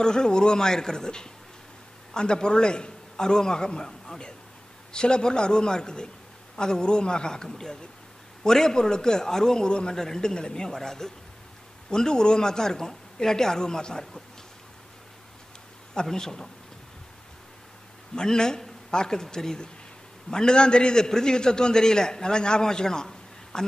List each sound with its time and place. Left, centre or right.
0.0 s a man's voice: centre
4.9 s a man's voice: left
16.1 s a man's voice: centre
18.1 s a man's voice: centre